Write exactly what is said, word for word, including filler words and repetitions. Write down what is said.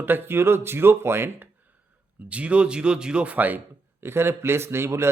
ওটা কী হলো? Zero point zero zero zero five. এখানে প্লেস নেই বলে।